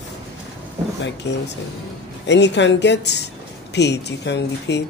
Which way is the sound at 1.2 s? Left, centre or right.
Left.